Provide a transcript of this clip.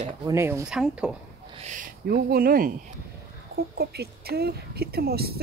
원예용 상토. 요거는 코코피트, 피트모스,